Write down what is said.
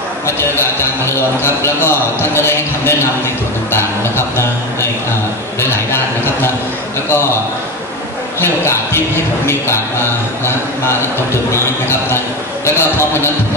มาเจอกับอาจารย์มาเรือนครับ แล้วก็ท่านก็ได้ให้คำแนะนำในส่วนต่างๆนะครับนะใน หลายๆด้านนะครับนะแล้วก็ ให้โอกาสที่ให้ผมมีโอกาสมานะมาตรงจุดนี้นะครับนะแล้วก็พร้อมกันนั้นผม